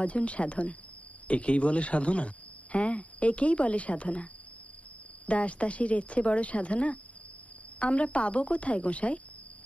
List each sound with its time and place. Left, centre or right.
0.0 s speech: left